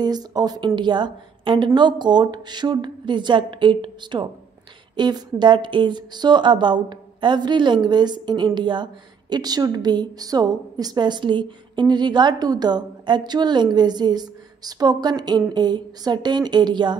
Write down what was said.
Of India and no court should reject it. Stop. If that is so about every language in India, it should be so especially in regard to the actual languages spoken in a certain area.